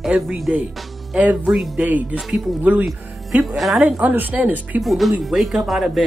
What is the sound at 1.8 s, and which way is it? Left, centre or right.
Speech, right.